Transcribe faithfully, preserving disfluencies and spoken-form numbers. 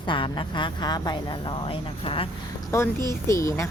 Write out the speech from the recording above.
สามนะคะค้าใบละร้อยนะคะ ต้นที่สี่นะคะ